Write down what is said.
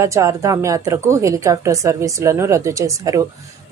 చార్ధామ్ యాత్రకు హెలికాప్టర్ సర్వీసులను రద్దు చేశారు.